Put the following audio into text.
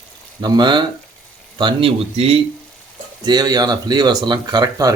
நம்ம தண்ணி ஊற்றி தேவையான ஃப்ளேவர்ஸ் எல்லாம் கரெக்டாக.